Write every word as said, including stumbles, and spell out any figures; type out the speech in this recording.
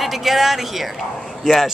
To get out of here. Yeah.